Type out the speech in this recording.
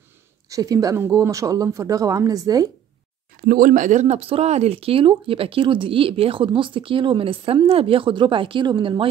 شايفين بقى من جوه ما شاء الله مفرغة وعامله إزاي. نقول مقاديرنا بسرعة للكيلو، يبقى كيلو دقيق بياخد نص كيلو من السمنة، بياخد ربع كيلو من المية.